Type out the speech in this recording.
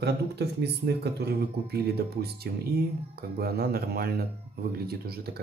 Продуктов мясных, которые вы купили, допустим, и как бы она нормально выглядит уже такая.